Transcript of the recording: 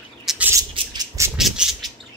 (no speech)